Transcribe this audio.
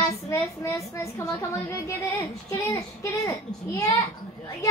Miss, miss, miss. Come on, come on, get it in, get in, get in. Yeah.